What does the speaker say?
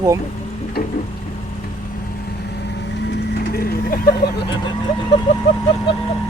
ผม